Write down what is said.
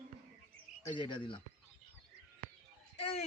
এই যে এটা দিলাম। এই।